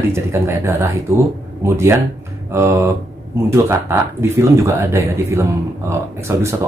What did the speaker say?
Dijadikan kayak darah itu, kemudian muncul kata, di film juga ada ya, di film Exodus atau.